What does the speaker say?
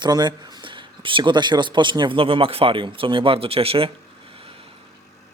Strony przygoda się rozpocznie w nowym akwarium, co mnie bardzo cieszy.